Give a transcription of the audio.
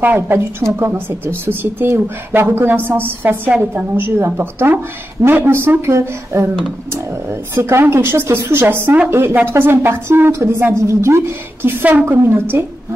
Et pas du tout encore dans cette société où la reconnaissance faciale est un enjeu important, mais on sent que c'est quand même quelque chose qui est sous-jacent. Et la troisième partie montre des individus qui forment communauté.